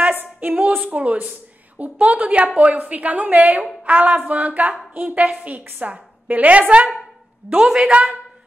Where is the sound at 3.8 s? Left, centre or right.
Right.